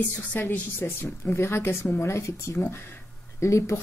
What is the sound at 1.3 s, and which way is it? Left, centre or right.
A woman's voice, left.